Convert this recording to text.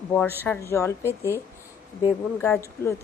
বর্ষার জল পেতে বেগুন গাছগুলোতে।